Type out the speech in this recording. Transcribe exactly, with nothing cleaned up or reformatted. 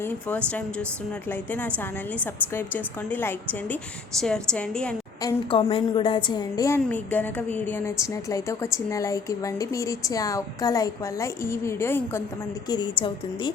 First time చూస్తున్నట్లయితే నా ఛానల్ని సబ్స్క్రైబ్ చేసుకోండి, లైక్ చేయండి, షేర్ చేయండి and and comment కూడా చేయండి. అండ్ మీకు గనక వీడియో నచ్చినట్లయితే ఒక చిన్న లైక్ ఇవ్వండి. మీరు ఇచ్చే ఆ ఒక్క లైక్ వల్ల ఈ వీడియో ఇంకొంతమందికి రీచ్ అవుతుంది.